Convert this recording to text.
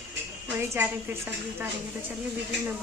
वही जा रहे हैं, फिर सब्जी उतारेंगे। तो चलिए वीडियो में।